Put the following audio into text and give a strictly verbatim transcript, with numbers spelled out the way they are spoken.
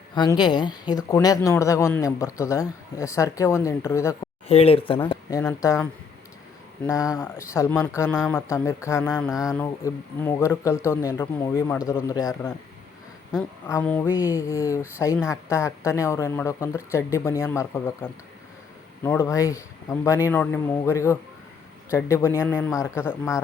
ಹಾಗೆ ಇದು ಕುಣ್ಯದು ನೋಡಿದಾಗ ಒಂದು ನೆನ್ಪು ಬರ್ತದೆ. S R K ಒಂದು ಇಂಟರ್ವ್ಯೂದಾಗ ಹೇಳಿರ್ತಾನೆ ಏನಂತ, ನಾ ಸಲ್ಮಾನ್ ಖಾನ ಮತ್ತು ಅಮೀರ್ ಖಾನ ನಾನು ಇಬ್ ಮೂವರು ಕಲ್ತು ಒಂದು ಏನರ ಮೂವಿ ಮಾಡಿದ್ರು ಅಂದ್ರೆ ಯಾರ ಆ ಮೂವಿ ಸೈನ್ ಹಾಕ್ತಾ ಹಾಕ್ತಾನೆ ಅವ್ರು ಏನು ಮಾಡ್ಬೇಕಂದ್ರೆ ಚಡ್ಡಿ ಬನಿಯನ್ ಮಾರ್ಕೋಬೇಕಂತ. ನೋಡು ಭಾಯ್ ಅಂಬಾನಿ, ನೋಡಿ ನಿಮ್ಮ ಮೂವರಿಗೂ ಚಡ್ಡಿ ಬನಿಯನ್ ಏನು ಮಾರ್ಕದ ಮಾರ.